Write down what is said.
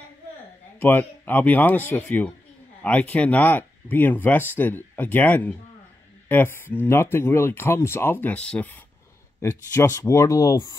But I'll be honest with you, I cannot be invested again if nothing really comes of this. If it's just Wardlow